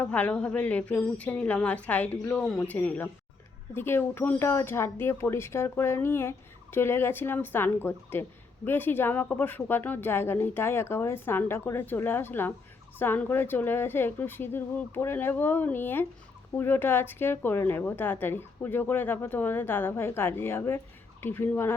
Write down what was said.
ভালোভাবে লেপে মুছে নিলাম আর সাইডগুলোও মুছে নিলাম। এদিকে উঠোনটাও ঝাড় দিয়ে পরিষ্কার করে নিয়ে চলে গেছিলাম স্নান করতে। বেশি জামা কাপড় শুকানোর জায়গা নেই, তাই একেবারে স্নানটা করে চলে আসলাম। স্নান করে চলে এসে একটু সিঁদুর পরে নেব, নিয়ে পুজোটা আজকে করে নেব তাড়াতাড়ি। পুজো করে তারপর তোমাদের দাদাভাই কাজে যাবে, টিফিন বানা।